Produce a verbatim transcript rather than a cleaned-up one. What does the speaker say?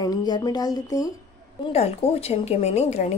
Grinding jar में डाल देते हैं। मूंग दाल को छन के मैंने ग्राइंडिंग।